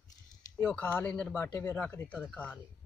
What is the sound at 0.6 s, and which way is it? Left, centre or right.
Speech, left.